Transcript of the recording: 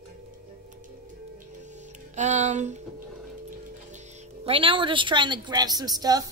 Right now we're just trying to grab some stuff.